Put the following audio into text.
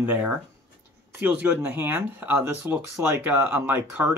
There. Feels good in the hand. This looks like a micarta.